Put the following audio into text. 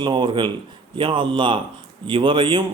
அவர்கள், யா அல்லாஹ், இவரையும்